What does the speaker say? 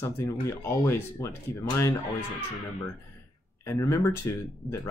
Something we always want to keep in mind, always want to remember. And remember too that